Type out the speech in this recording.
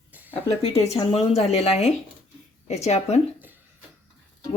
आपलं पीठ हे छान मळून झालेलं आहे. याचे आपण